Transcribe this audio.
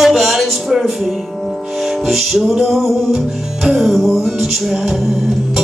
Nobody's perfect, but sure don't hurt one to try.